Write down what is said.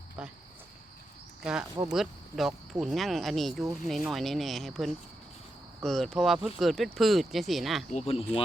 ไป กะบ่เบิดดอกผุนยังอันนี้อยู่น้อยๆแน่ๆให้เพิ่นเกิด เพราะว่าเพิ่นเกิดเป็นพืชจังซี่นะ โอ้เพิ่นหัว